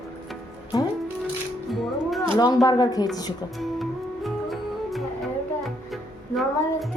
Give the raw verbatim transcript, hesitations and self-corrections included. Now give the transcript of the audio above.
হ্যাঁ, বড় বড় লং বার্গার খেয়েছিস ওটা। এটা নর্মাল।